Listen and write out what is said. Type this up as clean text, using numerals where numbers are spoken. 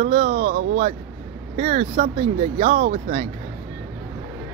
A little what? Here's something that y'all would think.